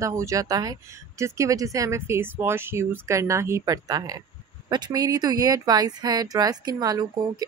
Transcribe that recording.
हो जाता है, जिसकी वजह से हमें face wash use करना ही पड़ता है। बट मेरी तो ये एडवाइस है ड्राई स्किन वालों को कि।